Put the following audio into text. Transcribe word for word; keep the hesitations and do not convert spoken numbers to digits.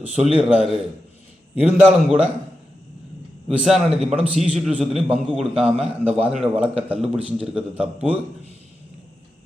சொல்லிடுறாரு. இருந்தாலும் கூட விசாரணை நீதிமன்றம் சிசிடிவி சொத்துலையும் பங்கு கொடுக்காம அந்த வாதியோட வழக்கை தள்ளுபடி செஞ்சுருக்கிறது தப்பு.